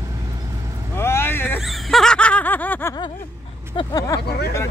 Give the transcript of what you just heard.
Ay, ay, ay. A correr.